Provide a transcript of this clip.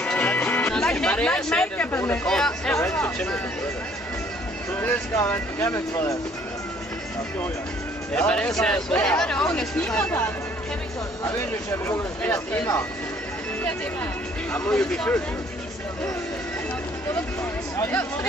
Legg makeupen din. Du skal vente på Chemical Brothers. Det er bare å se sånn. Jeg vil jo ikke bruke 3 timer. 3 timer. Jeg må jo bli full. Ja.